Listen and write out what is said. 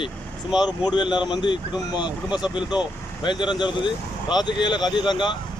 సుమారు 3,500 మంది కుటుంబ సభ్యులతో బయలుదేరడం జరుగుతుంది. రాజకీయాలకు అతీతంగా.